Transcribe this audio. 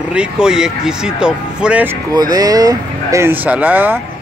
Rico y exquisito fresco de ensalada.